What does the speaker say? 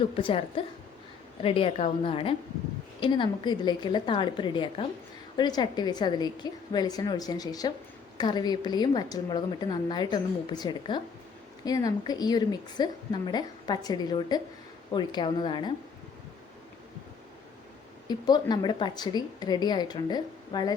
ഉപ്പ് ചേർത്ത് റെഡിയാക്കാവുന്നതാണ്. ഇനി നമുക്ക് ഇതിലേക്കുള്ള താളിപ്പ് റെഡിയാക്കാം. ഒരു ചട്ടി വെച്ച് അതിലേക്ക് വെളിച്ചെണ്ണ ഒഴിച്ചതിന് ശേഷം കറിവേപ്പിലയും വറ്റൽമുളകും ഇട്ട് നന്നായിട്ടൊന്ന് മൂപ്പിച്ചെടുക്കുക. ഇനി നമുക്ക് ഈ ഒരു മിക്സ് നമ്മുടെ പച്ചടിയിലോട്ട് ഒഴിക്കാവുന്നതാണ്. ഇപ്പോൾ നമ്മുടെ പച്ചടി റെഡി ആയിട്ടുണ്ട്. വളരെ